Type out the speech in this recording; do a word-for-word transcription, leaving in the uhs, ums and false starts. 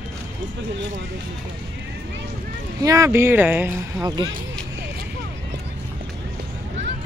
यहाँ भीड़ है आगे।